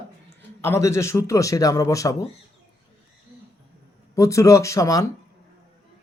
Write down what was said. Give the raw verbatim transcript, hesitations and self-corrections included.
আমাদের যে সূত্র সেটা আমরা বসাবো। প্রচুরক সমান।